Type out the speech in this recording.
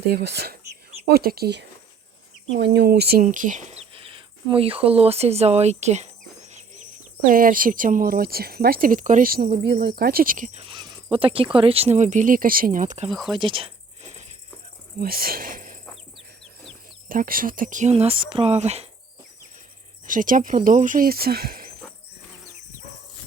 Дивись. Ось такі манюсінькі. Мої холоси зайки. Перші в цьому році. Бачите, від коричнево-білої качечки отакі коричнево-білі каченятка виходять. Ось. Так що такі у нас справи. Життя продовжується.